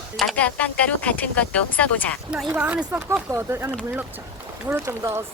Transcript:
아까 빵가루 같은 것도 써보자. 나 이거 안에 섞었거든. 안에 물 넣자. 물을 좀 넣었어.